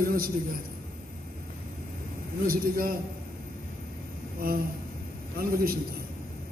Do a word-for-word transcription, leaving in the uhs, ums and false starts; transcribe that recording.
University गया था, university का वहाँ कॉन्वोकेशन था।